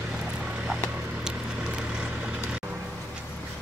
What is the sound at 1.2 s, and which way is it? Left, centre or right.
Vehicle, centre.